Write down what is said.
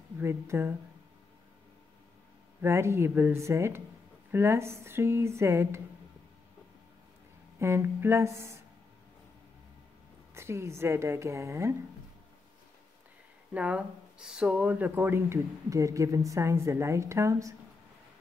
With the variable z, plus 3z and plus 3z again. Now solve according to their given signs the like terms.